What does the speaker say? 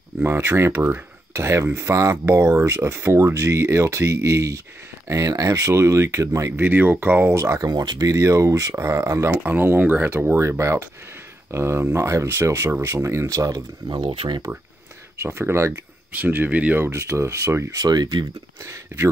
My Tramper to having 5 bars of 4G LTE, and absolutely could make video calls. I can watch videos. I no longer have to worry about not having cell service on the inside of my little Tramper. So I figured I'd send you a video just to so if you're